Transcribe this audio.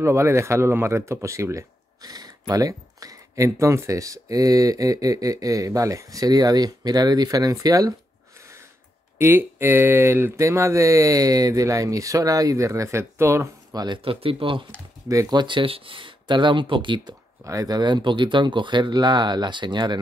¿Vale? Dejarlo lo más recto posible, ¿vale? Entonces, vale, sería mirar el diferencial y el tema de la emisora y del receptor, ¿vale? Estos tipos de coches tardan un poquito, ¿vale? Tardan un poquito en coger la señal.